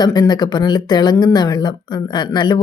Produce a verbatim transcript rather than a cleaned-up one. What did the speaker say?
എന്നൊക്കെ പറഞ്ഞാൽ തിളങ്ങുന്ന വെള്ളം, നല്ല.